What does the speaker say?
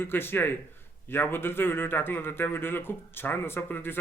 कशी आहे याबद्दलचा व्हिडिओ टाकला होता. त्या व्हिडिओला खूप छान असा प्रतिसाद.